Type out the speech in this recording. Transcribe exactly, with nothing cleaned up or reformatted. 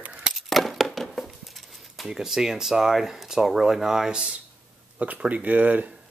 You can see inside, it's all really nice. Looks pretty good.